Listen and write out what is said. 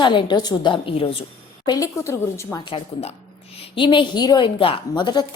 ఏంటో చూద్దాం. ఈరోజు పెళ్లి కూతురు గురించి మాట్లాడుకుందాం. ఈమె హీరోయిన్ గా మొదట